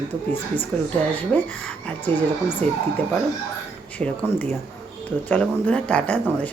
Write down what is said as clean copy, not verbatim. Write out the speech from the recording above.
কিন্তু piece piece করে উঠে আসবে। আর যে যেরকম শেপ দিতে পারো সেরকম দিও। তো চলো বন্ধুরা, টাটা। তোমাদের।